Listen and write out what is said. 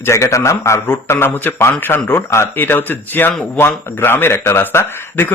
জায়গাটার নাম, আর রোডটার নাম হচ্ছে পানশান রোড। আর এটা হচ্ছে জিয়াং ওয়াং গ্রামের একটা রাস্তা। দেখুন।